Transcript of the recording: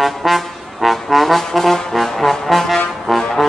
(no speech)